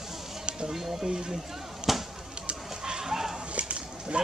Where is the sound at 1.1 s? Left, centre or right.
Right.